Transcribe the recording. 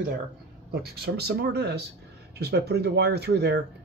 There, looks similar to this, just by putting the wire through there.